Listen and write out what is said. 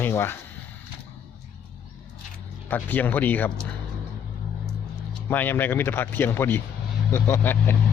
นี่วะ พักเที่ยงพอดีครับ มายามใดก็มีแต่พักเที่ยงพอดี